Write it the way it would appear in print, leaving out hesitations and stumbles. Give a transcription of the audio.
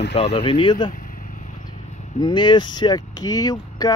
Central da avenida. Nesse aqui o